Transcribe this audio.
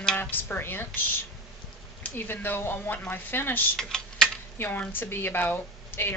Wraps per inch, even though I want my finished yarn to be about 8